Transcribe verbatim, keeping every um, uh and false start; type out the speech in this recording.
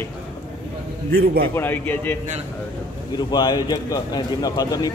ગીરુભા પણ આવી ગયા છે. ગીરુભા આયોજક, જેમના ફાધરની.